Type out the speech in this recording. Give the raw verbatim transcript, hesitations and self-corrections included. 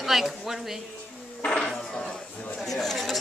Like, what do we?